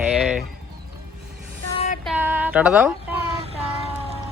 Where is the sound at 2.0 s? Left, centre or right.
Centre.